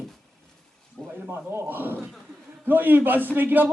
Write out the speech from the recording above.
뭐가 일 많어. 그 일반 쓰레기라고.